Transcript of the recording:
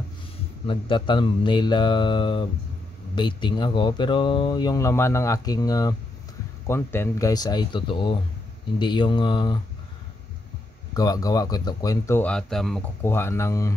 Nagta-thumbnail baiting ako, pero yung laman ng aking content guys ay totoo. Hindi yung gawa-gawa kwento-kwento at makukuha ng